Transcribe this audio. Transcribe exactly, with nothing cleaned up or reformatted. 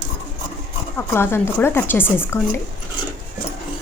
ఆ క్లాత్ అంతా కూడా కట్ చేసేసుకోండి.